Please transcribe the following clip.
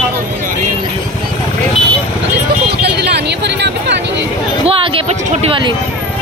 इसको बोतल दिलानी है पर यहाँ पे पानी नहीं। वो आ गया पच्ची छोटी वाली।